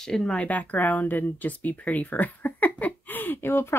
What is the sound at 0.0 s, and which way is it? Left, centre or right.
Speech, centre.